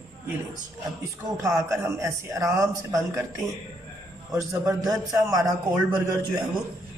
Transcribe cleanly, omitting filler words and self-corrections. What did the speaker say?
ये लीजिए, अब इसको उठाकर हम ऐसे आराम से बंद करते हैं और ज़बरदस्त सा हमारा कोल्ड बर्गर जो है वो।